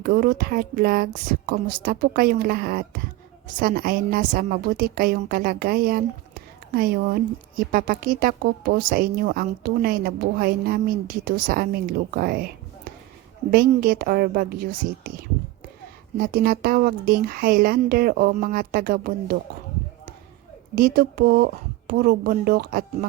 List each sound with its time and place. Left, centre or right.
0.0 s a woman's voice: right
13.5 s a woman's voice: right
20.7 s a woman's voice: right